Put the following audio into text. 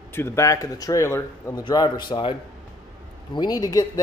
to the back of the trailer on the driver's side. We need to get